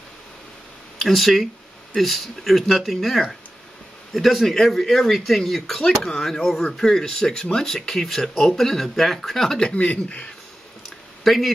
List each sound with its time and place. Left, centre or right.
0.9 s speech: centre
9.8 s speech: left
11.2 s speech: centre